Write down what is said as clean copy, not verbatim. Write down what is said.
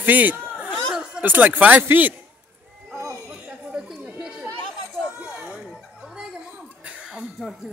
Feet. It's like 5 feet. Oh, fuck, that's where they're taking a picture. Over there, your mom. I'm done.